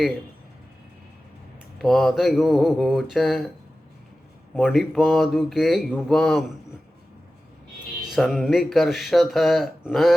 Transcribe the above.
பாதயோः ச மணிபாதுகே யுவாம் சந்நிகர்ஷத ந.